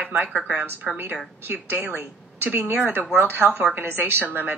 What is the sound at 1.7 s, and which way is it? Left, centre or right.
A woman's voice, right.